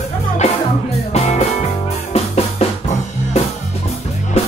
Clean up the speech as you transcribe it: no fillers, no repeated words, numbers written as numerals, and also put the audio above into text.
Come on, guitar player.